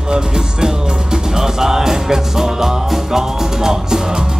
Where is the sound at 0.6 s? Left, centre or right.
Centre.